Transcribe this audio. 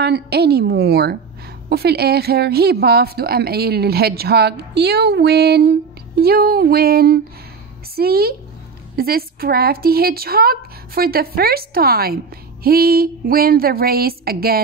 Anymore. وفي الآخر he puffed وقام قايل لل hedgehog, "You win, you win. See this crafty hedgehog, for the first time he win the race again."